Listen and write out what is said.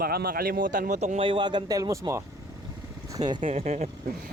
Baka makalimutan mo tong maiwagang telmos mo.